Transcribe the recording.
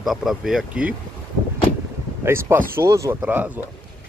Dá pra ver aqui. É espaçoso atrás, ó.